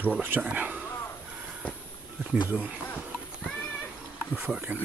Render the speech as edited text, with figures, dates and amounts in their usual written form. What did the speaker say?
Wall of China. Let me zoom. How far can